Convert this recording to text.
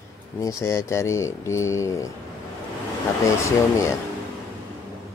Ini saya cari di HP Xiaomi ya.